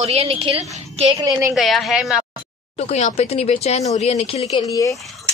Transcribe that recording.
और ये निखिल केक लेने गया है। मैं आपको यहाँ पे इतनी बेचैन हो रही है निखिल के लिए।